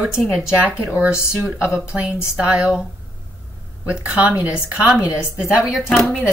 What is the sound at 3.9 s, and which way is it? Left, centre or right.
Speech, centre.